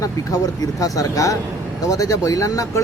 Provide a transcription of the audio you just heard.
पिखावर तीर्थासारखा, तेव्हा त्याच्या बैलांना कळ.